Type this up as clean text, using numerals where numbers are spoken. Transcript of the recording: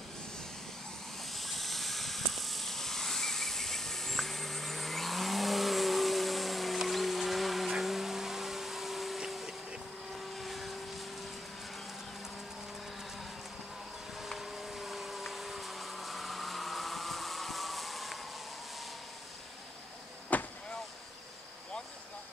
Well, one is not.